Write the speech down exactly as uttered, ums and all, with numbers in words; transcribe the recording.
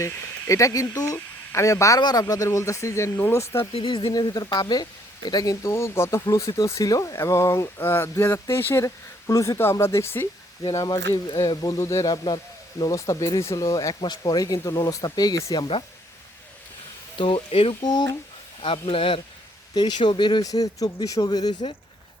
এটা কিন্তু আমি বারবার আপনাদের বলতেছি যে নলস্তা তিরিশ দিনের ভিতর পাবে। এটা কিন্তু গত ফ্লুসিতেও ছিল এবং দুই হাজার তেইশের ফ্লুসিতেও আমরা দেখছি যে আমার যে বন্ধুদের আপনার নলস্তা বের হয়েছিল, এক মাস পরেই কিন্তু নলস্তা পেয়ে গেছি আমরা। তো এরকম আপনার তেইশেও বের হয়েছে, চব্বিশেও বের হয়েছে।